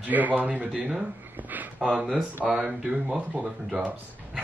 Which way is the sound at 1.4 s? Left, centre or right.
Right.